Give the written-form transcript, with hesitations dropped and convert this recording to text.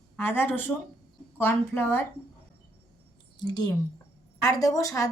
আদা রসুন, কর্নফ্লাওয়ার, ডিম। আর দেবো স্বাদ।